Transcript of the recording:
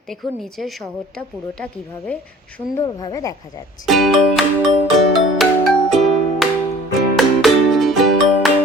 দেখুন নিচের শহরটা পুরোটা কিভাবে সুন্দরভাবে দেখা যাচ্ছে।